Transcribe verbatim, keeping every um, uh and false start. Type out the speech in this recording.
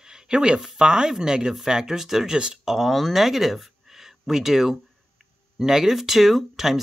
Here we have five negative factors that are just all negative. We do negative two times